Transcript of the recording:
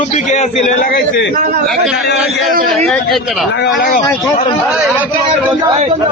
কে আছে লাগাইছে? লাগাও লাগাও।